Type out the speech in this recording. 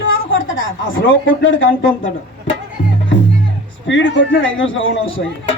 కొడతాడా? ఆ స్లో కొట్టినాడు గంట ఉంటాడు, స్పీడ్ కొట్టినాడు 5 నిమిషాలు అవును వస్తాయి.